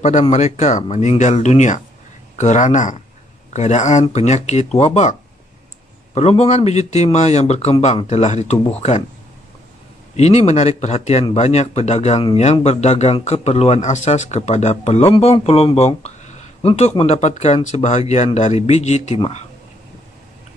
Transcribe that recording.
Daripada mereka meninggal dunia kerana keadaan penyakit wabak. Perlombongan biji timah yang berkembang telah ditubuhkan. Ini menarik perhatian banyak pedagang yang berdagang keperluan asas kepada pelombong-pelombong untuk mendapatkan sebahagian dari biji timah.